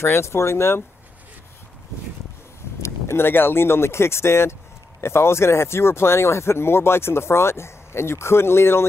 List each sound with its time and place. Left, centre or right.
0.0 s speech: left
2.8 s speech: left